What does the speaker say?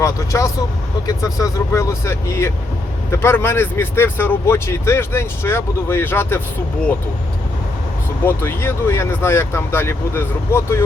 Багато часу, поки це все зробилося. І тепер в мене змістився робочий тиждень, що я буду виїжджати в суботу. В суботу їду, я не знаю, як там далі буде з роботою.